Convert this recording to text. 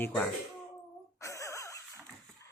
ดีกว่า